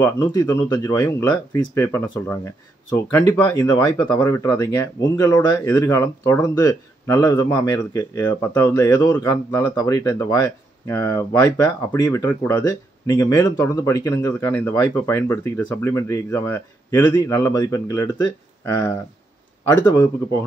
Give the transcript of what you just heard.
195 ரூபாயும் உங்களை fees pay பண்ண சொல்கிறாங்க. ஸோ கண்டிப்பாக இந்த வாய்ப்பை தவற விட்டுறாதீங்க. உங்களோட எதிர்காலம் தொடர்ந்து நல்ல விதமாக அமையிறதுக்கு 10வதுல ஏதோ ஒரு காரணத்தினால தவறிட்ட இந்த வாய்ப்பை அப்படியே விட்டுறக்கூடாது. நீங்கள் மேலும் தொடர்ந்து படிக்கணுங்கிறதுக்கான இந்த வாய்ப்பை பயன்படுத்திக்கிட்டு சப்ளிமெண்ட்ரி எக்ஸாமை எழுதி நல்ல மதிப்பெண்கள் எடுத்து அடுத்த வகுப்புக்கு போகணும்.